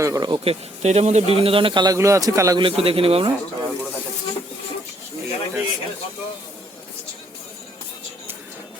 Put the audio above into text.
করে। ওকে, তো এটার মধ্যে বিভিন্ন ধরনের কালারগুলো আছে, কালারগুলো একটু দেখে নেবো আমরা। কালারগুলো দেখাচ্ছি। এই একটা আছে।